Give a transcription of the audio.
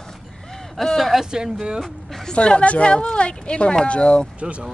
A certain boo. Talking about Joe. That's hella like in my Talking about Joe. Joe's hella.